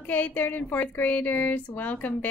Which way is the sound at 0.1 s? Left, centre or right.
Left.